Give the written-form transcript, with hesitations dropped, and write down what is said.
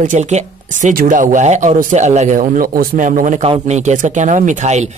चल के से जुड़ा हुआ है और उससे अलग है, उसमें हम लोगों ने काउंट नहीं किया। इसका क्या नाम है, मिथाइल।